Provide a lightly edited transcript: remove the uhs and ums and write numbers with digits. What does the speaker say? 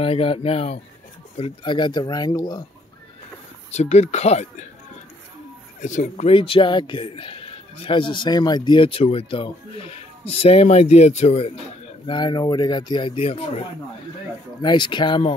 I got now, but I got the Wrangler. It's a good cut. It's a great jacket. It has the same idea to it, though. Same idea to it. Now I know where they got the idea for it. Nice camo.